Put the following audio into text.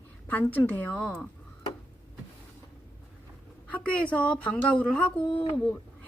반쯤 돼요. 학교에서 방과후를 하고 뭐.